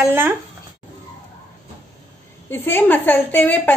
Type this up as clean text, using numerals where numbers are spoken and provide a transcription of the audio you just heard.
डालना। इसे मसलते हुए।